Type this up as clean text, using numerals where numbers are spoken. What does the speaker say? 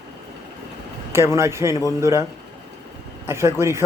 কেমন আছেন বন্ধুরা? আশা করি।